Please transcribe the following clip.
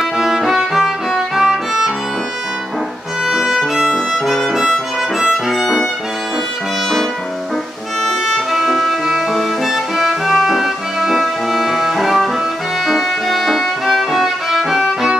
(no speech)